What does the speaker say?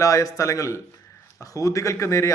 സ്ഥലങ്ങളിൽ ഹൂതികൾക്ക് നേരെ